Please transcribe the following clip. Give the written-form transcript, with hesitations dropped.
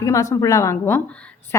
மாதம் ஃபுல்லாக வாங்குவோம்.